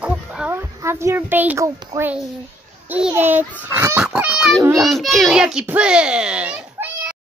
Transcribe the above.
Have your bagel plane. Eat it. Ew, yucky poo.